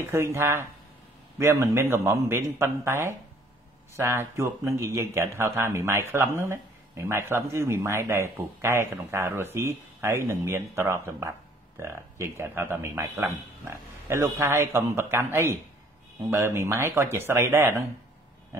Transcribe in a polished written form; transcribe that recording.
ឃើញថាវាមិនមានកំមុំវិញ ប៉ុន្តែសារជួបនឹងគេយើងគេហៅថាមីម៉ាយខ្លឹមហ្នឹងណា។ មីម៉ាយខ្លឹមគឺមីម៉ាយដែលពូកែក្នុងការរស់ស៊ី ហើយនឹងមានទ្រព្យសម្បត្តិ យើងគេហៅថាមីម៉ាយខ្លឹមណា។ ហើយលោកថាឲ្យកុំប្រកាន់អី បើមីម៉ាយក៏ជាស្រីដែរហ្នឹង។